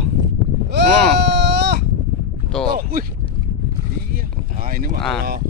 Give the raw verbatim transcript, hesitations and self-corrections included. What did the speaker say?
Oh. Tuh. Wih. Iya. Nah, ini mah Ah. kalau.